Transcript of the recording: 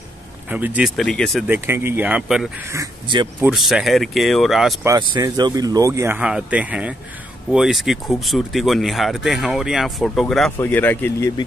अभी जिस तरीके से देखें कि यहाँ पर जयपुर शहर के और आसपास से जो भी लोग यहाँ आते हैं वो इसकी खूबसूरती को निहारते हैं और यहाँ फोटोग्राफ वगैरह के लिए भी।